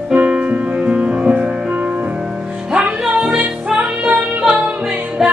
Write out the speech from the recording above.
I've known it from the moment.